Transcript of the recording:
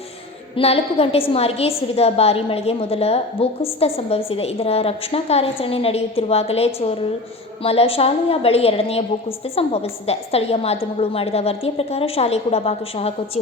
4 ಗಂಟೆ ಸುಮಾರಿಗೆ ಸುರಿದ ಭಾರೀ ಮಳೆಗೆ ಮೊದಲ ಭೂಕುಸಿತ ಸಂಭವಿಸಿದೆ. ಇದರ ರಕ್ಷಣಾ ಕಾರ್ಯಾಚರಣೆ ನಡೆಯುತ್ತಿರುವಾಗಲೇ ಚೂರಲ್ಮಲ ಶಾಲೆಯ ಬಳಿ ಎರಡನೆಯ ಭೂಕುಸಿತ ಸಂಭವಿಸಿದೆ. ಸ್ಥಳೀಯ ಮಾಧ್ಯಮಗಳು ಮಾಡಿದ ವರದಿಯ ಪ್ರಕಾರ ಶಾಲೆ ಕೂಡ ಭಾಗಶಃ ಕೊಚ್ಚಿ.